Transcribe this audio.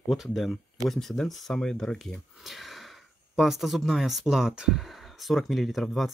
От Ден. 80 Ден самые дорогие. Паста зубная Сплат 40 мл.